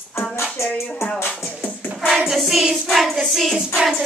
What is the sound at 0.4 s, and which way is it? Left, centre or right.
Music, left.